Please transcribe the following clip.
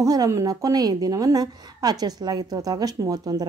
ಮೊಹರಂನ ಕೊನೆಯ ದಿನವನ್ನು ಆಚರಿಸಲಾಗಿತ್ತು, ಅಥವಾ ಆಗಸ್ಟ್ 31.